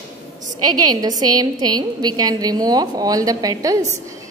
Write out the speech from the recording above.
Again the same thing, we can remove off all the petals.